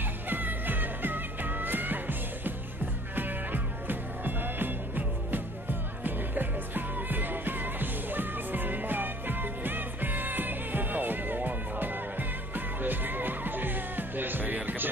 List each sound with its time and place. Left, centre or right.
0.3 s music: right